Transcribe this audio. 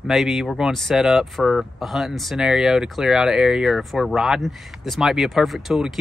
Maybe we're going to set up for a hunting scenario to clear out an area, or if we're riding, this might be a perfect tool to keep.